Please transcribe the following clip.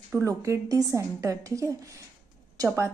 To locate the centre, ठीक है, चपाती।